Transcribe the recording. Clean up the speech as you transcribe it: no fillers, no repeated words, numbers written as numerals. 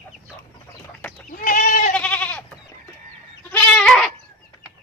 (no speech)